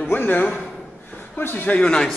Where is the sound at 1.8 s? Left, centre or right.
Centre.